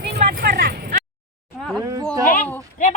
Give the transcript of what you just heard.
నేను పట్టుకోర్రా. రేపు.